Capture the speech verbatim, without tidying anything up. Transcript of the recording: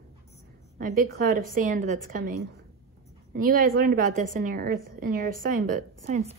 My big cloud of sand that's coming. And you guys learned about this in your earth, in your science book, science.